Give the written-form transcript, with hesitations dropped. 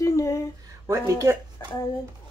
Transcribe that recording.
Ouais, mais quel...